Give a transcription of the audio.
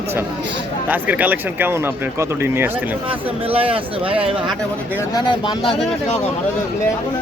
আচ্ছা, তা আজকের কালেকশন কেমন আপনার? কতটি নিয়ে আসছিলেন? আছে, মেলাই আছে ভাই, এবার হাটের মধ্যে দেখেন জানেন বান্দা আছে সব আমার দেখলে।